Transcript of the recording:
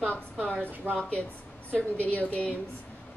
Boxcars, rockets, certain video games.